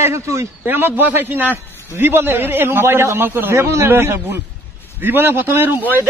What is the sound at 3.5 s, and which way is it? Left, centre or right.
Speech, right.